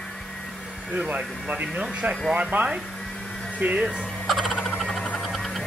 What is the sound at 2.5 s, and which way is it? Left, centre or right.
Speech, right.